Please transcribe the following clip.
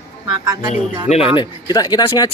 Makan tadi udah. Ini loh, ini. Kita sengaja.